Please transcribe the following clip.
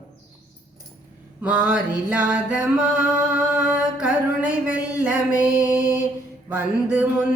மாறிலாத மா கருணை வெள்ளமே வந்து முன்.